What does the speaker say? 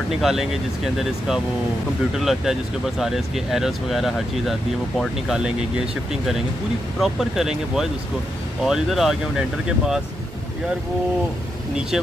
निकालेंगे जिसके अंदर इसका वो कंप्यूटर लगता है जिसके ऊपर सारे इसके एरर्स वगैरह हर चीज़ आती है, वो पॉट निकालेंगे, गियर शिफ्टिंग करेंगे, पूरी प्रॉपर करेंगे बॉयज़ उसको। और इधर आ गया हूँ डेंटर के पास यार, वो नीचे।